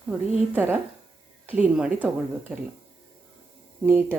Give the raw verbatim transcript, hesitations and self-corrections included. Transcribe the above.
ನೋಡಿ, ಈ ಥರ ಕ್ಲೀನ್ ಮಾಡಿ ತೊಗೊಳ್ಬೇಕೆಲ್ಲ ನೀಟಾಗಿ.